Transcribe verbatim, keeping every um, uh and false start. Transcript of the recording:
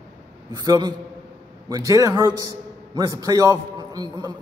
You feel me? When Jalen Hurts wins the playoff.